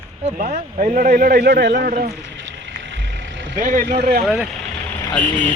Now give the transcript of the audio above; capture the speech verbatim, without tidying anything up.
ಇಲ್ಲೋಡ ಇಲ್ಲೋಡ ಇಲ್ಲೋಡ ಎಲ್ಲ ನೋಡ್ರಿ, ಬೇಗ ಇಲ್ಲಿ ನೋಡ್ರಿ. ಅಲ್ಲಿ.